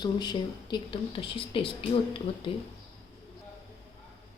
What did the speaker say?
लसूण शेव ती एकदम तशीच टेस्टी होते.